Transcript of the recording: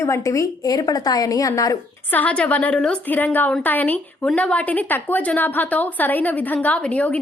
వంటివి ఏర్పడతాయని అన్నారు. సహజ వనరులు స్థిరంగా ఉంటాయని, ఉన్న వాటిని తక్కువ జనాభాతో సరైన విధంగా.